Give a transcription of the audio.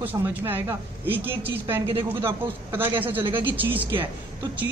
समझ में आएगा? एक एक चीज़ पहन के देखोगे तो आपको पता कैसे चलेगा कि चीज़ क्या है। तो चीज़।